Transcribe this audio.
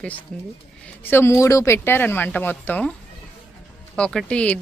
అనిపిస్తుంది. సో 3 పెట్టారనమాట మొత్తం. ఒకటి.